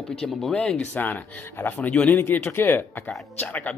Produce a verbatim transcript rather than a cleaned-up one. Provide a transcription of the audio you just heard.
Kupitia mambo mengi sana. Alafu unajua nini kilitokea? Akaachana kabisa.